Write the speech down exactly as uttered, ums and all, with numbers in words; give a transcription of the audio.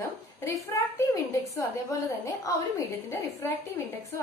Refractive ഇൻഡെക്സും അതേപോലെ തന്നെ ആ ഒരു മീഡിയത്തിന്റെ റിഫ്രാക്റ്റീവ് ഇൻഡെക്സും.